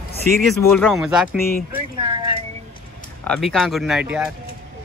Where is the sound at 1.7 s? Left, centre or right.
Centre.